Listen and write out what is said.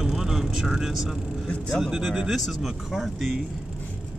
One of them churning something. It's Delaware. This is McCarthy.